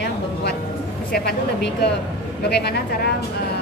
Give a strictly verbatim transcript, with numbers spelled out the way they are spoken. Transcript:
Membuat persiapan itu lebih ke bagaimana cara uh,